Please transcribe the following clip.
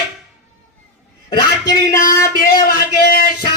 રાત્રિના 2 વાગે.